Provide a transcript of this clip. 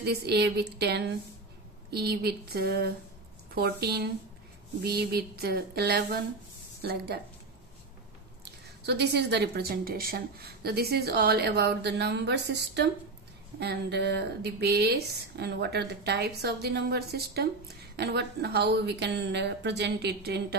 This A with 10, E with 14, B with 11, like that. So this is the representation. So this is all about the number system and the base and what are the types of the number system and how we can present it in